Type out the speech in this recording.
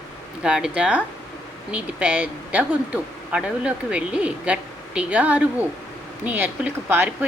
గాడిద, నీది పెద్ద గొంతు, అడవిలోకి వెళ్ళి గట్టిగా అరువు, నీ అరుపులకు పారిపోయి.